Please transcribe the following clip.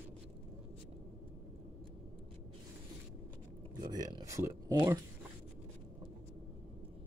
Go ahead and flip more.